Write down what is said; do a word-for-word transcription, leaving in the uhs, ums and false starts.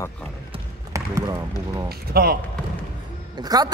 サッカーの僕らの僕の。なんか勝